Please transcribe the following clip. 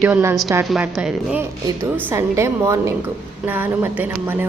ನಾನು ಸ್ಟಾರ್ಟ್ ಮಾಡ್ತಾ ಇದ್ದೀನಿ. ಇದು ಸಂಡೇ ಮಾರ್ನಿಂಗು. ನಾನು ಮತ್ತು ನಮ್ಮ ಮನೆಯವರು.